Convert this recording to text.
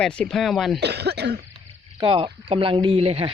85 วัน ก็กำลังดีเลยค่ะ